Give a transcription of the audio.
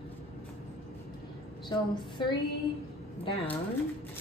So 3 down.